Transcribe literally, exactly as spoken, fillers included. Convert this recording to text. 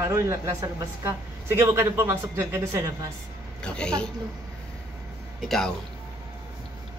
Carol, na- nasa labas ka. Sige, huwag ka na pumasok dyan ka na sa labas. Okay. Tatlo. Ikaw?